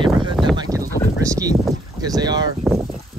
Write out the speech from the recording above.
Neighborhood, that might get a little bit risky because they are.